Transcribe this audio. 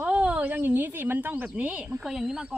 ออย่างนี้สิ มันต้องแบบนี้ มันเคยอย่างนี้มาก่อน